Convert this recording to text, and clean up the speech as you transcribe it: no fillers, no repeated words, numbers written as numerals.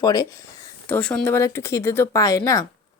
পরে। তো সন্ধ্যেবেলা একটু খিদে তো পায় না।